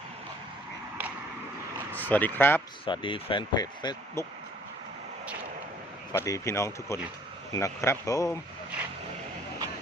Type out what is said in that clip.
สวัสดีครับ สวัสดีแฟนเพจ Facebook สวัสดีพี่น้องทุกคนนะครับผม